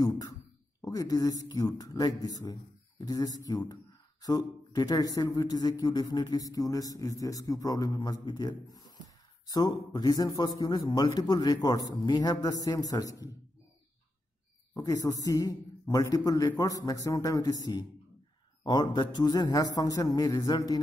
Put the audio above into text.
Okay, it is a skewed like this way. It is a skewed. So data itself, it is a queue, definitely skewness is there, skew problem must be there. So reason for skewness, multiple records may have the same search key. Okay, so C, multiple records, maximum time it is C. Or the chosen hash function may result in